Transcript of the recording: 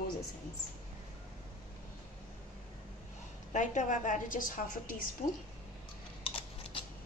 Rose essence. Right now I've added just half a teaspoon.